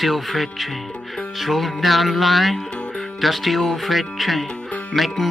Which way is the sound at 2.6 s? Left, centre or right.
Left.